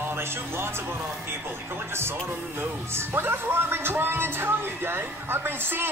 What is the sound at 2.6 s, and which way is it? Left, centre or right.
Speech, right.